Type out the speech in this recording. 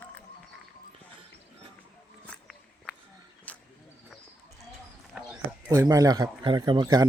ครับเปิดมาแล้วครับคณะกรรมการ